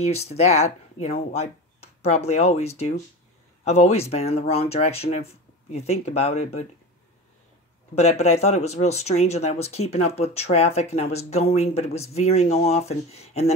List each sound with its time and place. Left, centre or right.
0.0 s speech: left
7.9 s speech: left